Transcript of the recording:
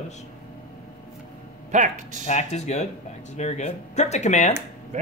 Pact. Pact is good. Pact is very good. Cryptic Command.